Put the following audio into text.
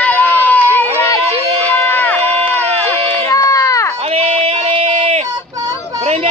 Gira! Gira! Ale, ale! Prendi.